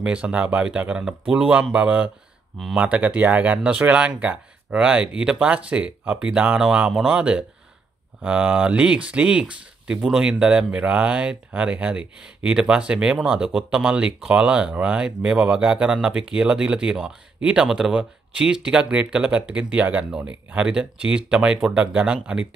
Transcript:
මේ සඳහා භාවිතා කරන්න පුළුවන් බව මතක තියාගන්න ශ්‍රී ලංකා. රයිට්. ඊට පස්සේ අපි දානවා මොනවද? ලීක්ස් තිබුණු හින්දා දැම්මේ. රයිට්. හරි හරි. ඊට පස්සේ මේ මොනවද? කොත්තමල්ලි කොළ. රයිට්. මේවා වගා කරන්න අපි කියලා දීලා තියෙනවා. ඊට අමතරව චීස් ටිකක් ග්‍රේට් කරලා පැත්තකින් තියාගන්න ඕනේ. හරිද? චීස් තමයි පොඩ්ඩක් ගණන්. අනිත්.